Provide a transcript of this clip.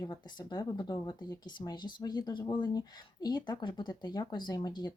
Себе, вибудовувати якісь межі свої дозволені, і також будете якось взаємодіяти.